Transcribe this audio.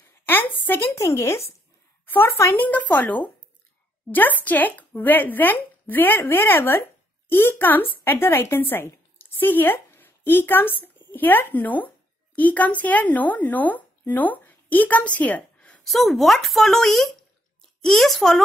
And second thing is, for finding the follow, just check wherever E comes at the right hand side. See here, E comes here, no. E comes here, no, no, no. E comes here. So what follow E? E is followed.